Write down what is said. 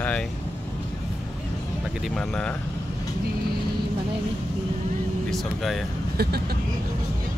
Hai. Lagi di mana? Di mana ini? Di surga ya.